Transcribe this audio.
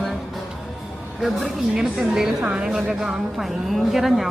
ഗബ്രിക്ക് ഇങ്ങനത്തെ എന്തെങ്കിലും സാധനങ്ങളൊക്കെ കാണുമ്പോൾ ഭയങ്കര.